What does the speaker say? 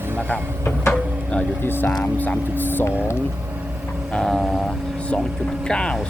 นะครับ อยู่ที่ 3 3.2 2.9